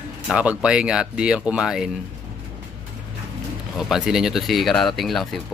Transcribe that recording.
Nakapagpahinga at di yan kumain. O, pansinin nyo to si kararating lang si.